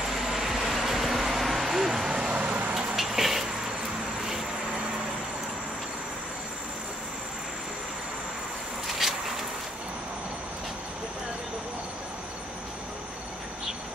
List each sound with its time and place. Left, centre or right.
0.1 s vehicle: centre
2.0 s vehicle: right
2.3 s vehicle: right
2.7 s vehicle: right
3.0 s vehicle: centre
8.8 s a sound: centre